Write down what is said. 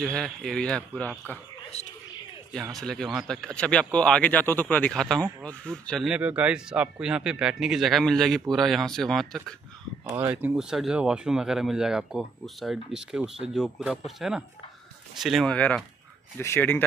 जो है एरिया है पूरा आपका, यहाँ से लेके वहाँ तक। अच्छा अभी आपको आगे जाता हूँ तो पूरा दिखाता हूँ। थोड़ा दूर चलने पे गाइस आपको यहाँ पे बैठने की जगह मिल जाएगी पूरा यहाँ से वहाँ तक। और I think उस साइड जो है वॉशरूम वगैरह मिल जाएगा आपको उस साइड, इसके उससे जो पूरा ऊपर से है ना सीलिंग वगैरह जो शेडिंग।